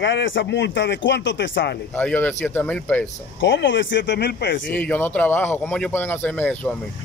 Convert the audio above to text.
Pagar esa multa, ¿de cuánto te sale? Adiós, de 7,000 pesos. ¿Cómo de 7,000 pesos? Sí, yo no trabajo. ¿Cómo ellos pueden hacerme eso a mí?